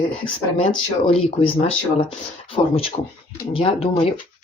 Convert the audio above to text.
Експеримент, що олійкою змащувала формочку. Я думаю,